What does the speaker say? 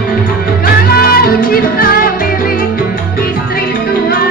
Kalau cinta milik istri tua.